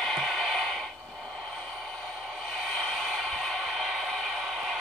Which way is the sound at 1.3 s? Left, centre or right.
Centre.